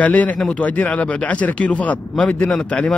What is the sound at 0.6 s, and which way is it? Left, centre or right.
Speech, centre.